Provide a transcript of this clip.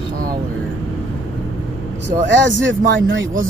Holler. So as if my night wasn't